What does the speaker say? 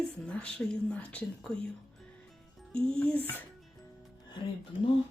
З нашою начинкою. Із грибно.